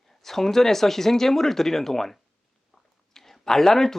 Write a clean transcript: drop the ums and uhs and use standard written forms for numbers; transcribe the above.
성전에서 희생제물을 드리는 동안 반란을